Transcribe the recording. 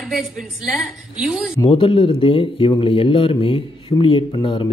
Garbage பின்ஸ்ல use. முதல்ல இருந்தே இவங்களை எல்லாருமே ஹியூமிலியேட் பண்ண.